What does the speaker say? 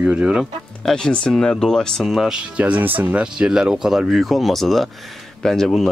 Görüyorum. Eşinsinler, dolaşsınlar, gezinsinler. Yerleri o kadar büyük olmasa da bence bunlar.